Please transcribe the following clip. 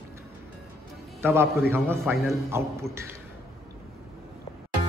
तब आपको दिखाऊंगा फाइनल आउटपुट।